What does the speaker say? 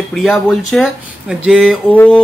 প্রিয়া বলছে যে ও